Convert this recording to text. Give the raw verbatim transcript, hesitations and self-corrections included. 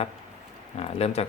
เริ่มจาก